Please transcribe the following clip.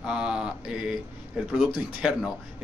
el Producto Interno.